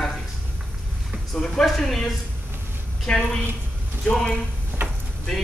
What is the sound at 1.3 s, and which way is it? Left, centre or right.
Speech, centre.